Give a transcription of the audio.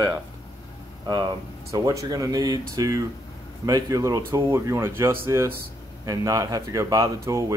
Left. So what you're going to need to make your little tool, if you want to adjust this and not have to go buy the tool,